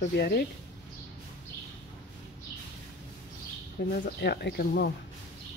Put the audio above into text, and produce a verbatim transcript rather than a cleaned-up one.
Probearje ik. Ik wit net, ja, ik heb hem al.